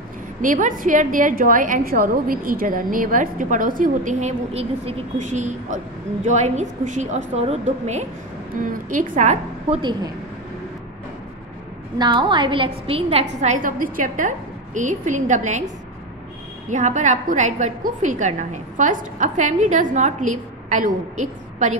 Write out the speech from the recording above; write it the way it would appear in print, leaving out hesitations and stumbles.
Neighbours share their joy and sorrow with each other. Neighbours जो पड़ोसी होते हैं वो एक दूसरे की खुशी और जॉय मीन्स खुशी और सॉरो दुख में एक साथ होते हैं। Now I will explain the exercise of this chapter. A, filling the blanks. यहाँ पर आपको राइट वर्ड को फिल करना है। First, a family does not live alone. एक परिवार।